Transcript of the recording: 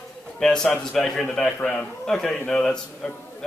Mad Scientist back here in the background. Okay, you know, that's.